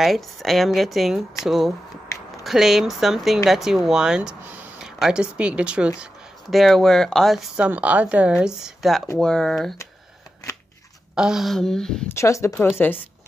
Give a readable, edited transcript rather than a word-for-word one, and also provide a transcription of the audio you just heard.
Right? I am getting to claim something that you want or to speak the truth. There were some others that were trust the process.